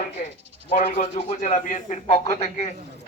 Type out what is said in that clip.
মোরেলগঞ্জ উপজেলা বিএনপির পক্ষ থেকে।